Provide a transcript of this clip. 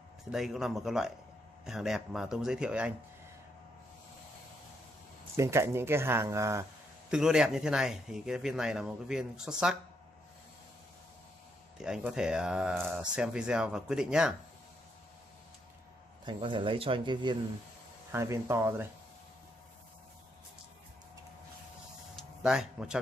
Thì đây cũng là một cái loại hàng đẹp mà tôi muốn giới thiệu với anh. Bên cạnh những cái hàng tương đối đẹp như thế này thì cái viên này là một cái viên xuất sắc. Thì anh có thể xem video và quyết định nhá. Thành có thể lấy cho anh cái viên, hai viên to ra đây. Đây, 100.